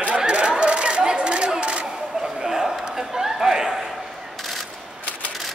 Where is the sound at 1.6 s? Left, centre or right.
Right.